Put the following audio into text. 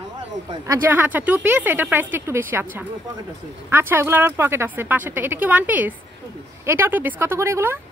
আচ্ছা, 2 পিস, এটার প্রাইসটা একটু বেশি। আচ্ছা আচ্ছা, এগুলো আবার পকেট আছে পাশেরটা। এটা কি ওয়ান পিস? এটাও 2 পিস। কত করে এগুলো?